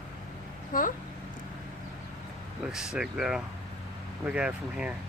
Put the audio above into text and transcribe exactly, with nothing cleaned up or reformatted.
Huh? Looks sick though. Look at it from here.